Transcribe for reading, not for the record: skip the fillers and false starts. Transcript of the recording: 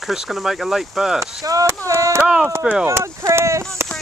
Chris going to make a late burst. Go on, Phil. Go on, Phil. Go on, Chris.